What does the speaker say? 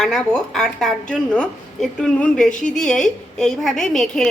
বানাবো, আর তার জন্য একটু নুন বেশি দিয়েই এইভাবে মেখে।